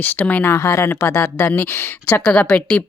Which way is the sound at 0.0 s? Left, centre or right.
Left.